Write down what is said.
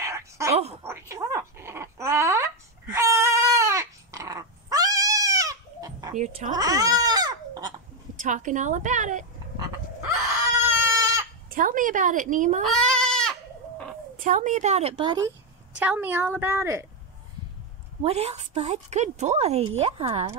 Oh. You're talking. You're talking all about it. Tell me about it, Nemo. Tell me about it, buddy. Tell me all about it. What else, bud? Good boy, yeah.